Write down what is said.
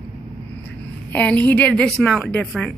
And he did this mount different.